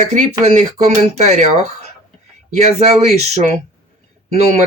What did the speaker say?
Закріплених коментарях я залишу номер.